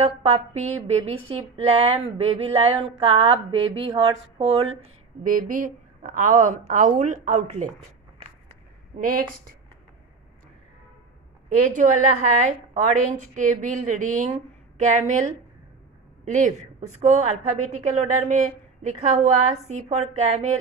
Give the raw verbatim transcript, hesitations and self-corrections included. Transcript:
Puppy, baby sheep lamb, baby lion cub, baby horse foal, baby owl owlet. Next, ये जो वाला है orange, table, ring, camel, leaf, उसको alphabetical order में लिखा हुआ, C for camel.